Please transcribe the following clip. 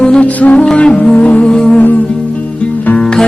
Unutur mu?